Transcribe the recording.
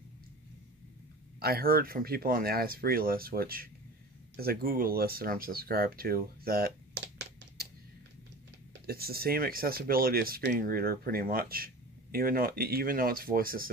I heard from people on the Eyesfree list, which is a Google list that I'm subscribed to, that it's the same accessibility as screen reader pretty much, even though it's voice